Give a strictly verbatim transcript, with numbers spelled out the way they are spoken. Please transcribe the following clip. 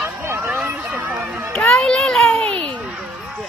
Go, Lily!